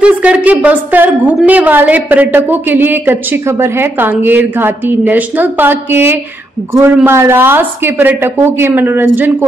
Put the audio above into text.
छत्तीसगढ़ के बस्तर घूमने वाले पर्यटकों के लिए एक अच्छी खबर है। कांगेर घाटी नेशनल पार्क के घुरमारास के पर्यटकों के मनोरंजन को